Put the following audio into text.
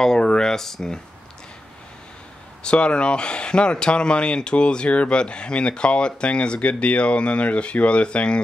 Follower rest, and so I don't know, not a ton of money in tools here, but I mean the collet thing is a good deal, and then there's a few other things.